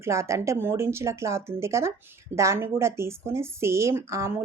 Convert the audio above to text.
Cloth అంటే 3 ఇంచుల cloth ఉంది కదా, దాన్ని కూడా తీసుకొని సేమ్ ఆమూల్.